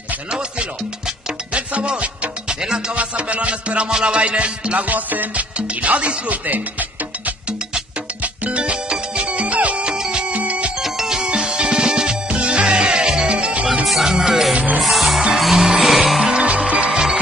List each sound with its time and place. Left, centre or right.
0.3 s music: right
3.0 s music: right
5.3 s music: right
8.2 s music: right
8.8 s music: right
10.3 s music: right
10.8 s music: centre; by 13.7 s right
14.0 s music: centre
15.5 s music: centre
16.2 s music: right